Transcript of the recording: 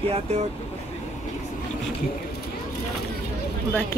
ବାକି।